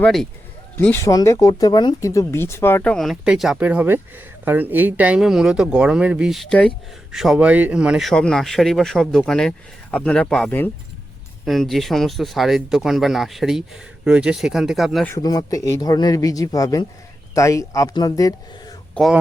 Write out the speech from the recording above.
পারি? নিঃসন্দেহে করতে পারেন, কিন্তু বীজ পাওয়াটা অনেকটাই চাপের হবে, কারণ এই টাইমে মূলত গরমের বীজটাই সবাই মানে সব নার্সারি বা সব দোকানে আপনারা পাবেন। যে সমস্ত সারের দোকান বা নার্সারি রয়েছে সেখান থেকে আপনারা শুধুমাত্র এই ধরনের বীজই পাবেন। তাই আপনাদের।